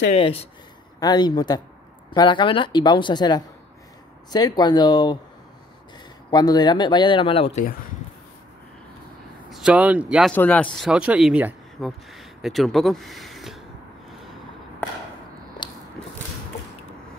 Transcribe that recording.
Es ahora mismo para la cámara y vamos a hacer cuando vaya de la mala botella. Ya son las 8 y mira, vamos a echar un poco.